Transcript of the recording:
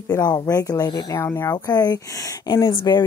It all regulated down there, okay? And it's very